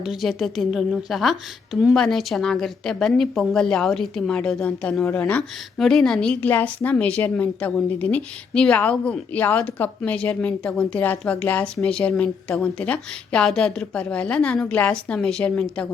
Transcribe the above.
ಅದ್ರ ಜೊತೆ ತಿಂದ್ರೂ ಸಹ ತುಂಬಾ ಚೆನ್ನಾಗಿರುತ್ತೆ. ಬನ್ನಿ, ಪೊಂಗಲ್ ಯಾವ ರೀತಿ ಮಾಡೋದು ಅಂತ ನೋಡೋಣ. ನೋಡಿ, ನಾನು ಈ ಗ್ಲಾಸ್ನ ಮೆಜರ್ಮೆಂಟ್ ತೊಗೊಂಡಿದ್ದೀನಿ. ನೀವು ಯಾವ್ದು ಕಪ್ ಮೆಜರ್ಮೆಂಟ್ ತೊಗೊತೀರಾ ಅಥವಾ ಗ್ಲಾಸ್ ಮೆಜರ್ಮೆಂಟ್ ತೊಗೊತೀರಾ, ಯಾವುದಾದ್ರೂ ಪರವಾಗಿಲ್ಲ. ನಾನು ಗ್ಲಾಸ್ನ ಮೆಜರ್ಮೆಂಟ್.